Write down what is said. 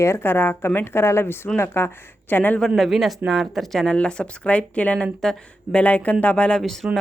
Share करा, comment करायला विसरू नका. चॅनलवर नवीन असणार तर चॅनलला सबस्क्राईब केल्यानंतर बेल आयकन दाबायला विसरू नका.